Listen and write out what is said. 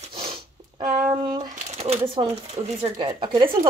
Oh, this one, oh, these are good. Okay, this one's a